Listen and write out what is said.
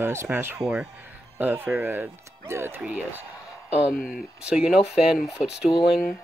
Smash 4 for the 3DS. So you know Phantom Footstooling?